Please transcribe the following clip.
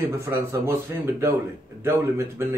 بفرنسا موظفين بالدولة، الدولة متبنية.